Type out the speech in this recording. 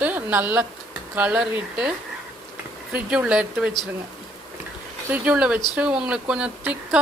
நல்லா கலரிட்டு ஃப்ரிட்ஜு உள்ளே எடுத்து வச்சுருங்க. ஃப்ரிட்ஜு உள்ளே வச்சுட்டு உங்களுக்கு கொஞ்சம் திக்காக.